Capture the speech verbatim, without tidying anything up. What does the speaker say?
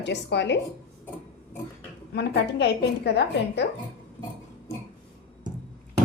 చేసుకోవాలి. మన కటింగ్ అయిపోయింది కదా ఫ్రంట్.